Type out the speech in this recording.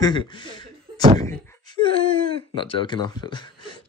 Not joking off.